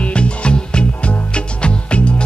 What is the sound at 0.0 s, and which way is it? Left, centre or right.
Music, left.